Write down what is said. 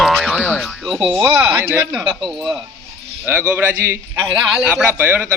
હોવા. સાચી વાત ને? હોવા. હા ગોબરાજી, અરે હાલ. આપણા ભાઈઓને.